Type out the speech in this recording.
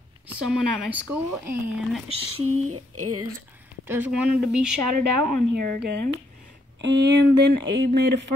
Someone at my school, and she is just wanted to be shouted out on here again. And then I made a